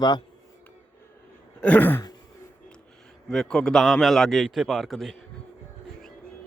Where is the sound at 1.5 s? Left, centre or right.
Centre.